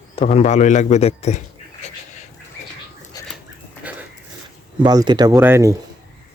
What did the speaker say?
তখন ভালোই লাগবে দেখতে। বালতিটা বুড়ায় নি।